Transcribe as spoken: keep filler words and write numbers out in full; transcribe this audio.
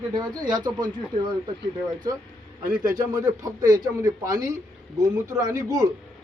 ठेवायचं, ह्याचं पंचवीस ठेवा टक्के ठेवायचं आणि त्याच्यामध्ये फक्त याच्यामध्ये पाणी, गोमूत्र आणि गूळ.